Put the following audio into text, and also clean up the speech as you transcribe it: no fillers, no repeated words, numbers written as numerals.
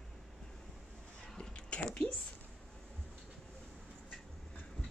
Little cubbies.